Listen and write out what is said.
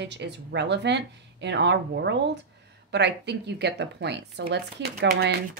Is relevant in our world, but I think you get the point. So let's keep going.